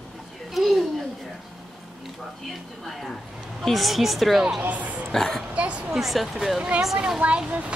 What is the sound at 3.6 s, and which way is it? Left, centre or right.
Child singing, centre.